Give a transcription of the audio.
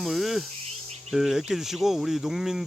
아껴 주시고 우리 농민.